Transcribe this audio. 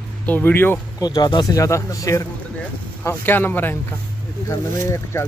तो वीडियो को ज़्यादा से ज़्यादा शेयर। हाँ, क्या नंबर है इनका? 98 140।